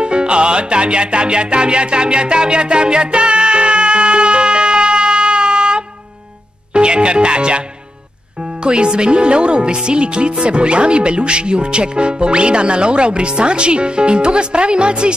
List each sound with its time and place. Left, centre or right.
0.0 s music: right
6.7 s speech: right
8.6 s speech: right